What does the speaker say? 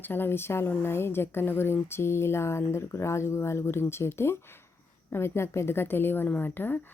చాలా విషయాలు ఉన్నాయి జక్కన్న గురించి, ఇలా అందరు రాజు వాళ్ళ గురించి అయితే అవైతే నాకు పెద్దగా తెలియవు అనమాట.